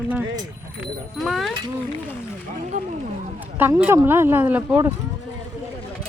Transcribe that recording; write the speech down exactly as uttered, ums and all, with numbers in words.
தங்கம்லாம் இல்லை அதில் போடு.